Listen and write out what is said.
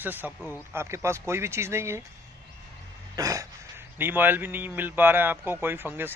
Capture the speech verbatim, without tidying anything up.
से सब आपके पास कोई भी चीज़ नहीं है, नीम ऑयल भी नहीं मिल पा रहा है आपको, कोई फंगस।